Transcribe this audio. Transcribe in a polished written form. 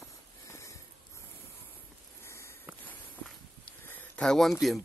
台湾蝙。